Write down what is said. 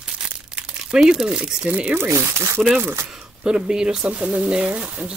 I mean, you can extend the earrings, just whatever. Put a bead or something in there and just.